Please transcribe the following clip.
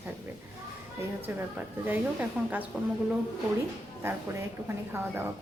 থাকবে, এই হচ্ছে ব্যাপার। তো যাই হোক, এখন কাজকর্মগুলো করি, তারপরে একটুখানি খাওয়া দাওয়া।